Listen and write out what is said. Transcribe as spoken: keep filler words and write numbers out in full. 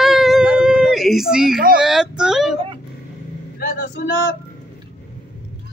Ese gato. tres, dos, uno.